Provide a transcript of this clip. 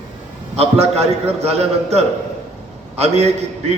आपला कार्यक्रम झाल्यानंतर आम्ही एक बीड.